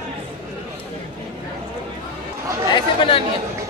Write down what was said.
ऐसे बनानी है।